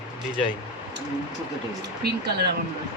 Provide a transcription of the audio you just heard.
Design. Pink colour আমার মনে হয়।